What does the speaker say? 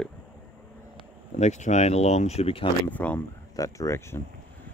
The next train along should be coming from that direction.